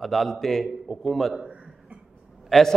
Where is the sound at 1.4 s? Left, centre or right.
Right.